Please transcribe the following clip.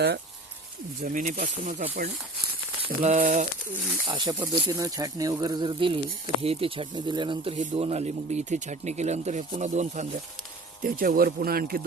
जमिनीपासूनच आपण त्याला अशा पद्धतीनं छाटणी वगैरे जर दिली तर हे ते छाटणी दिल्यानंतर हे दोन आले, मग इथे छाटणी केल्यानंतर हे पुन्हा दोन फांद्या, त्याच्यावर पुन्हा आणखी.